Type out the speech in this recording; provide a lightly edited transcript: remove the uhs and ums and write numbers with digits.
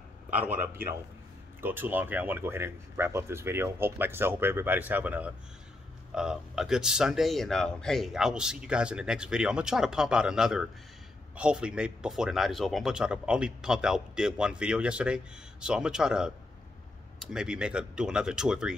I don't want to, you know, go too long here. I want to go ahead and wrap up this video. Hope, like I said, I hope everybody's having a good Sunday. And hey, I will see you guys in the next video. I'm gonna try to pump out another, hopefully maybe before the night is over. I'm gonna try to, only pumped out, did one video yesterday. So I'm gonna try to maybe do another 2 or 3.